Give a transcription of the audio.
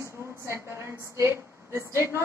Roots and current state. This did not